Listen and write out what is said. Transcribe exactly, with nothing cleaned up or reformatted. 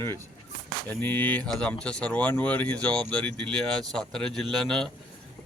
फडणवीस यांनी आज आमच्या सर्वांवर ही जबाबदारी दिली आहे. आज सातारा जिल्ह्यानं.